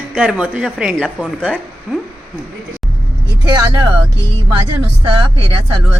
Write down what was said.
कर मग तुझ्या फ्रेंडला फोन कर, हं? हं. इथे आलं की माझ्या नुसता फेऱ्या चालू.